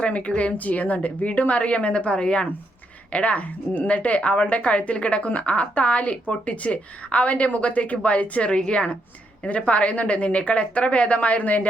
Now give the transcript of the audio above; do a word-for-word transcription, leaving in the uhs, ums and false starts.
ശ്രമിക്കുകയും ചെയ്യുന്നുണ്ട്. വിടുമറിയം എന്ന് പറയുകയാണ്. എടാ, എന്നിട്ട് അവളുടെ കഴുത്തിൽ കിടക്കുന്ന ആ താലി പൊട്ടിച്ച് അവന്റെ മുഖത്തേക്ക് വലിച്ചെറിയുകയാണ്. എന്നിട്ട് പറയുന്നുണ്ട്, നിന്നേക്കാൾ എത്ര ഭേദമായിരുന്നു എന്റെ.